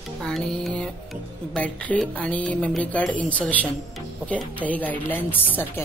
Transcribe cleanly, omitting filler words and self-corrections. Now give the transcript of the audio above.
आणि बॅटरी आणि memory card insertion. Okay, काही गाईडलाईन्स सारखे.